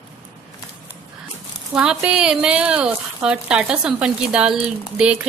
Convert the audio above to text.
वहाँ पे मैं टाटा संपन्न की दाल देख।